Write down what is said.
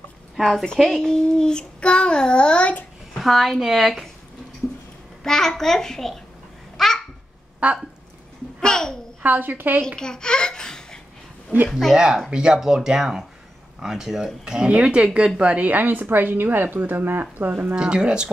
How's the cake? It's good. Hi, Nick. Up. Up. Hey. How's your cake? Yeah, but you got to blow down onto the candle. You did good, buddy. I'm even surprised you knew how to blow them out. Blow them out. Did you do it at school?